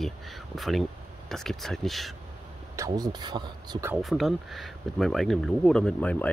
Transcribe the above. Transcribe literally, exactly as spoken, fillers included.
Und vor allem, das gibt's halt nicht tausendfach zu kaufen dann mit meinem eigenen Logo oder mit meinem eigenen.